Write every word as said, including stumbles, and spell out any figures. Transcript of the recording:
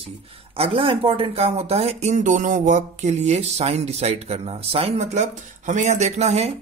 अगला इंपॉर्टेंट काम होता है इन दोनों वर्क के लिए साइन डिसाइड करना। साइन मतलब हमें यहां देखना है।